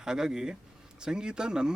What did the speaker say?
ಹಾಗಾಗಿ ಸಂಗೀತ ನಮ್ಮ.